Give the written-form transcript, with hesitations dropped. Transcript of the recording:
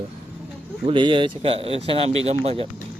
Boleh je cakap, saya nak ambil gambar jap.